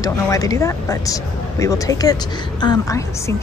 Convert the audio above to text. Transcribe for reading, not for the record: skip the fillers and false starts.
Don't know why they do that, but we will take it. I have seen